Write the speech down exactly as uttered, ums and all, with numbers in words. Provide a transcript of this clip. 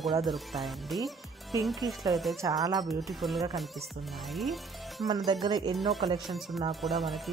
కూడా దొరుకుతాయండి. పింకిష్లో అయితే చాలా బ్యూటిఫుల్గా కనిపిస్తున్నాయి. మన దగ్గర ఎన్నో కలెక్షన్స్ ఉన్నా కూడా మనకి.